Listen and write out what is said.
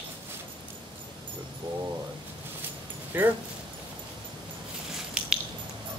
Good boy. Here.